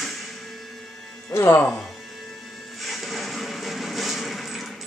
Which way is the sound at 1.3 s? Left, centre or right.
Left.